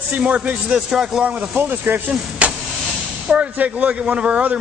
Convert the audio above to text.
See more pictures of this truck along with a full description, or to take a look at one of our other